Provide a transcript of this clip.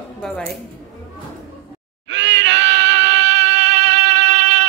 Bye bye.